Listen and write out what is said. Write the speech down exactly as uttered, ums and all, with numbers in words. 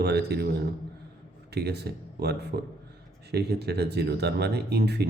পারে three one, ঠিক আছে, ওয়ান ফোর, সেই ক্ষেত্রে এটা জিরো, তার মানে ইনফিনিটি।